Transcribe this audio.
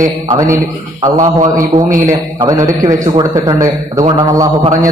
അവനിൽ അള്ളാഹു ഈ ഭൂമിയിൽ അവൻ ഒരുക്കി വെച്ചു കൊടുത്തിട്ടുണ്ട്. അതുകൊണ്ടാണ് അള്ളാഹു പറഞ്ഞത്.